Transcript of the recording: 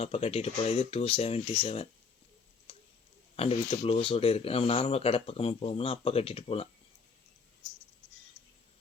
அப்போ கட்டிட்டு போகலாம். இது 277 அண்ட் வித் ப்ளவுஸோடு இருக்குது. நம்ம நார்மலாக கடை பக்கமாக போவோம்னா அப்போ கட்டிட்டு போகலாம்.